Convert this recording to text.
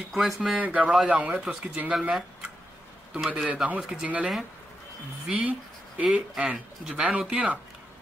Sequence में गड़बड़ा जाऊंगा तो उसकी जिंगल मैं तुम्हें दे देता हूँ। इसकी जिंगल है VAN, जो वैन होती है ना।